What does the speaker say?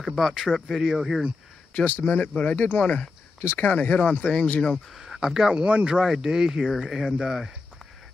About trip video here in just a minute, but I did want to just kind of hit on things. You know, I've got one dry day here, and